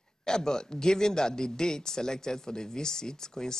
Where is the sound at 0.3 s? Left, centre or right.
Centre.